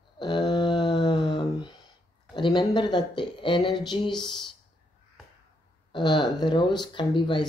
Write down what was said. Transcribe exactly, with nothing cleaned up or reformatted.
Uh, remember that the energies, uh, the roles can be vice.